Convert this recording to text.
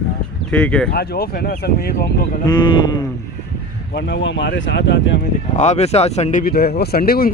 ठीक है। आज ऑफ है ना असल में, ये तो हम लोग गलत, वरना वो हमारे साथ आते हैं, हमें दिखा। आप ऐसे आज संडे भी तो है, वो संडे को।